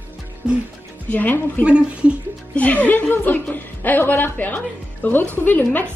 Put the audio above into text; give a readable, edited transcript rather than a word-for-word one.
J'ai rien compris. Moi non plus. J'ai rien compris. Allez, on va la refaire. Hein. Retrouvez le